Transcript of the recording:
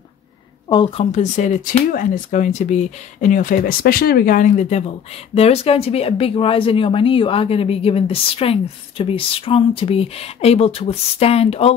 All compensated to you, and it's going to be in your favor, especially regarding the devil. There is going to be a big rise in your money. You are going to be given the strength to be strong, to be able to withstand all.